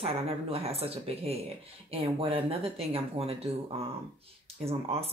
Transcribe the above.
Tight. I never knew I had such a big head. And what another thing I'm going to do is I'm also